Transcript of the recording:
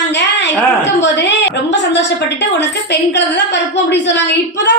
இருக்கும்போது ரொம்ப சந்தோஷப்பட்டுட்டு உனக்கு பெண் குழந்தை தான் பிறக்கும் அப்படின்னு சொன்னாங்க. இப்பதான்.